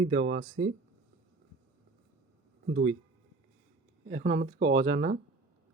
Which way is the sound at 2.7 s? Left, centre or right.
Right.